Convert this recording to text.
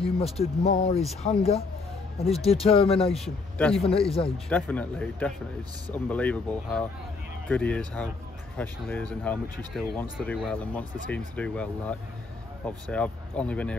You must admire his hunger and his determination, even at his age. Definitely, definitely. It's unbelievable how good he is, how professional he is, and how much he still wants to do well and wants the team to do well. Like, obviously, I've only been here